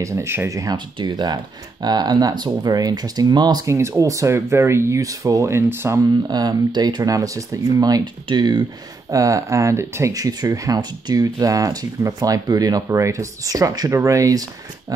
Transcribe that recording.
And it shows you how to do that. And that's all very interesting. Masking is also very useful in some data analysis that you might do, and it takes you through how to do that. You can apply Boolean operators. Structured arrays.